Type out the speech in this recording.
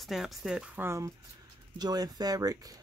Stamp set from Joann Fabric.